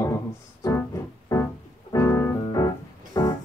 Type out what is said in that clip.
(no speech)